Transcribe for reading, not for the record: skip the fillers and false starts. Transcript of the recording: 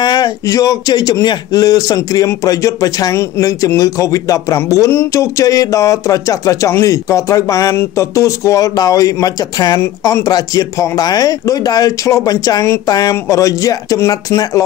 រយកជ័យជំនះលើសង្គ្រាមប្រយុទ្ធប្រឆាំងនឹងជំងឺ Covid-19 ជោគជ័យដ៏ត្រចះត្រចង់នេះក៏ត្រូវបានទទួលស្គាល់ដោយមជ្ឈដ្ឋានអន្តរជាតិផងដែរ ដោយដែលឆ្លុះបញ្ចាំងតាមរយៈចំណាត់ថ្នាក់។